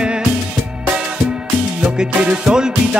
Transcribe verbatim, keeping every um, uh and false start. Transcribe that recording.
Lo que quiero es olvidar.